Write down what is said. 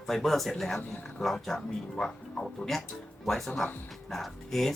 ไฟเบอร์เสร็จแล้วเนี่ยเราจะมีว่าเอาตัวเนี้ยไว้สำหรับนะ test.